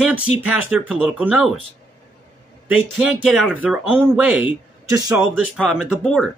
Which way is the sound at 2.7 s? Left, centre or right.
Centre.